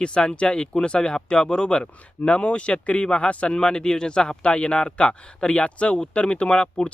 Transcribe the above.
किसानच्या 19व्या हप्त्याबरोबर नमो शेतकरी महासन्मान निधी योजनेचा हप्ता येणार का? तर याचं उत्तर मी तुम्हाला पुढच्या.